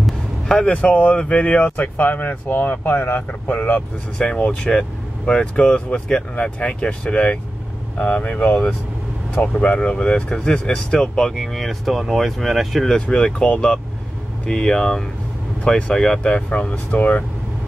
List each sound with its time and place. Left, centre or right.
0.0 s basketball bounce: centre
0.7 s speech: centre